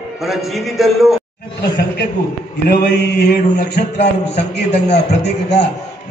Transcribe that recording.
మన జీవితంలో నక్షత్ర సంఖ్యకు 27 నక్షత్రాలకు సంకేతంగా ప్రతీకగా.